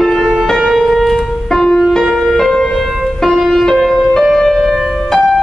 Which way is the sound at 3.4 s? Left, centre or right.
Centre.